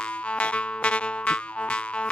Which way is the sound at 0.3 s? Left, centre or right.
Left.